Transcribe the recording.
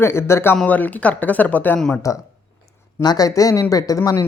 ఇద్దరికి అమ్మవార్లకి కరెక్ట్గా సరిపోతాయి అన్నమాట. నాకైతే నేను పెట్టేది మన.